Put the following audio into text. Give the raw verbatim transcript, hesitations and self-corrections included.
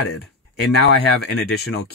Added. And now I have an additional